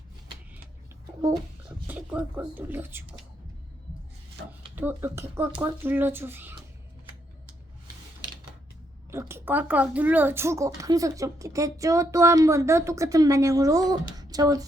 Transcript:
또 이렇게 꽉꽉 눌러주고 또 이렇게 꽉꽉 눌러주세요. 이렇게 꽉꽉 눌러주고 방석 접기 됐죠? 또 한 번 더 똑같은 방향으로 접어주세요.